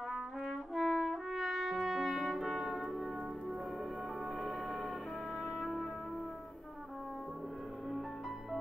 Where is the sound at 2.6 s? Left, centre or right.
Centre.